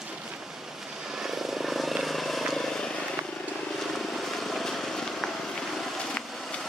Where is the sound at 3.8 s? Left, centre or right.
Centre.